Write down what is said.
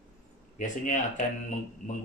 Biasanya akan.